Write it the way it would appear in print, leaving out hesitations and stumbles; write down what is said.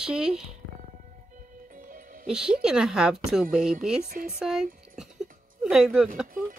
Is she gonna have two babies inside? I don't know.